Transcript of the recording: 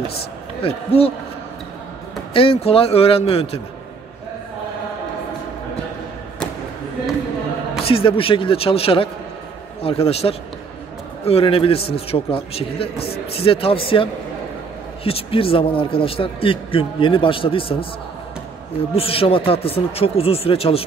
Evet, bu en kolay öğrenme yöntemi. Siz de bu şekilde çalışarak arkadaşlar öğrenebilirsiniz çok rahat bir şekilde. Size tavsiyem, hiçbir zaman arkadaşlar ilk gün yeni başladıysanız bu sıçrama tahtasını çok uzun süre çalışmayın.